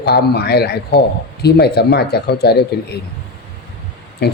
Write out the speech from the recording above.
ความหมายหลายข้อที่ไม่สามารถจะเข้าใจได้ตนเอง